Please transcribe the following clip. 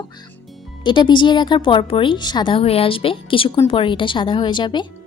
এটা ভিজিয়ে রাখার পরপরই সাদা হয়ে আসবে, কিছুক্ষণ পরে এটা সাদা হয়ে যাবে।